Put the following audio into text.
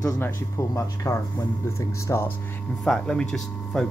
Doesn't actually pull much current when the thing starts. In fact, let me just focus.